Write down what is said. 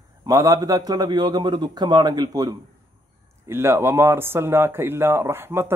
മാതാപിതാക്കളുടെ വിയോഗം ഒരു ദുഃഖമാണെങ്കിൽ പോലും ഇല്ല, വമാ അർസൽനാക ഇല്ലാ റഹ്മത്തൻ.